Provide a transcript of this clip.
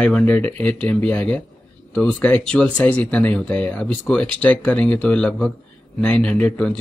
508 MB आ गया। तो उसका एक्चुअल साइज इतना नहीं होता है। अब इसको एक्सट्रैक्ट करेंगे तो लगभग 920।